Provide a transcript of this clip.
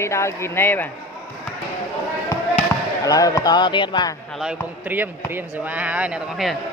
ដោយគីណេបាទឥឡូវបន្តទៀតបាទឥឡូវបងត្រៀមសេវាហើយអ្នកទាំងអស់គ្នា។